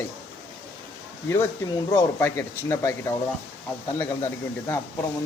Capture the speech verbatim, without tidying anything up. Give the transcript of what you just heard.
இருபத்தி மூணு ரூபா ஒரு பாக்கெட், சின்ன பாக்கெட், அவ்வளோதான். அது தண்ணியில் கலந்து அடிக்க வேண்டியது தான். அப்புறம் வந்து.